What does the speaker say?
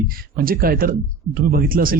म्हणजे काय, तर तुम्ही बघितलं असेल.